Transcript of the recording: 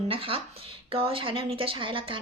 นะคะ ก็ channel นี้จะใช้หลักการ